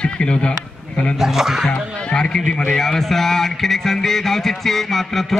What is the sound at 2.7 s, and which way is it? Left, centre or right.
Music, centre.